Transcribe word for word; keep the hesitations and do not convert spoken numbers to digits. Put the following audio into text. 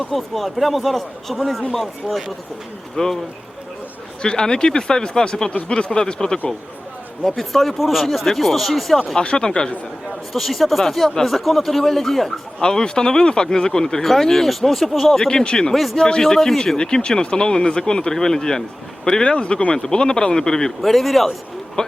Протокол складати. Прямо зараз, щоб вони знімали, складати протокол. Добре. Скажіть, а на якій підставі склався протокол, буде складатись протокол? На підставі порушення статті Да, якого? сто шістдесят. А що там кажеться? сто шістдесята стаття Да, да. незаконна торгівельна діяльність. А ви встановили факт незаконної торгівельної діяльності? Конечно, ну все, пожалуйста. ми, Яким чином? Ми зняли його на Скажіть, яким відео. чином? Яким чином встановлена незаконна торгівельна діяльність? Перевірялись документи? Було направлено перевірку? Перевірялись. Па-